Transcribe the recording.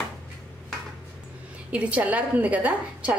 ఇది చల్లారుతుంది కదా,